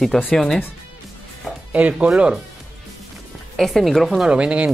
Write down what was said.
Situaciones. El color. Este micrófono lo venden en